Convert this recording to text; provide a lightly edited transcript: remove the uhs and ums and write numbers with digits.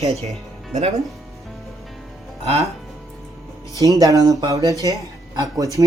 છે, બરાબર. આ શિંગદાણાનો પાવડર છે, આ કોથમીર.